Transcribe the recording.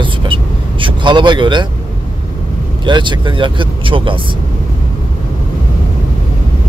Süper. Şu kalıba göre gerçekten yakıt çok az.